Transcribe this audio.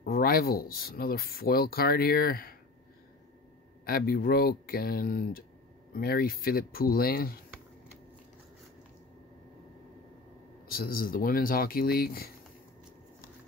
Rivals, another foil card here. Abby Roque and Mary Philippe Poulin. So this is the Women's Hockey League.